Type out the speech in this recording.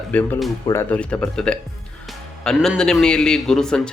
ಬೆಂಬಲವೂ ಕೂಡ ದೊರೀತಾ ಬರ್ತದೆ. 11ನೇ ಮನೆಯಲ್ಲಿ ಗುರು.